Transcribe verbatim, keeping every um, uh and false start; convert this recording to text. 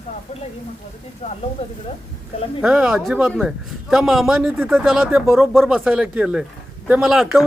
सापडला हे महत्वाचं. ते चाललं होतं तिकडं त्याला मी. हा, अजिबात नाही. त्या मामाने तिथं त्याला ते बरोबर बसायला केलंय, ते मला आठवतं.